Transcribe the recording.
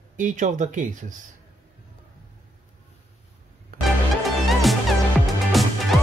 Each of the cases.